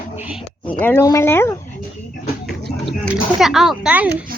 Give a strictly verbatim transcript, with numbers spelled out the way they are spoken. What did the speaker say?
เราลงมาแล้ว จะออกกัน